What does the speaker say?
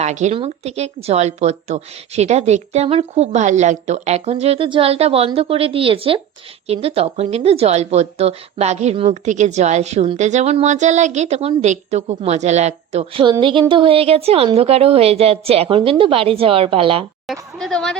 বাঘের মুখ থেকে জল পড়তো, সেটা দেখতে আমার খুব ভালো লাগতো। এখন যেহেতু জলটা বন্ধ করে দিয়েছে, কিন্তু তখন কিন্তু জল পড়তো। বাঘের মুখ থেকে জল শুনতে যেমন মজা লাগে, তখন দেখতেও খুব মজা লাগতো। সন্ধে কিন্তু হয়ে গেছে, অন্ধকারও হয়ে যাচ্ছে, এখন কিন্তু বাড়ি যাওয়ার পালা। তো তোমাদের।